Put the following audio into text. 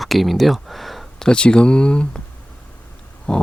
게임인데요. 자, 지금.